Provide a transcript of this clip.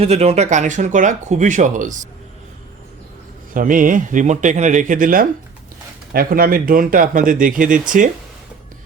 সাথে ড্রোনটা কানেকশন করা খুবই সহজ। তো আমি রিমোটটা এখানে রেখে দিলাম। এখন আমি ড্রোনটা আপনাদের দেখিয়ে দিচ্ছি।